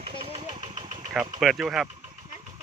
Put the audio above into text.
ไปเรื่อย ครับ เปิดอยู่ครับ